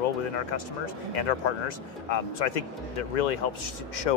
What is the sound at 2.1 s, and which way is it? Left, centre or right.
Speech, left.